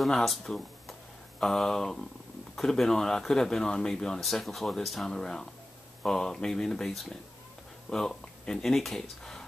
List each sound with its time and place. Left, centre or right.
0.0 s speech: centre